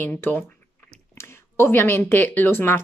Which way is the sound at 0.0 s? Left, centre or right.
Left.